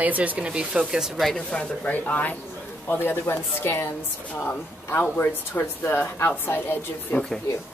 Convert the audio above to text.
Laser is going to be focused right in front of the right eye, while the other one scans outwards towards the outside edge of field of view.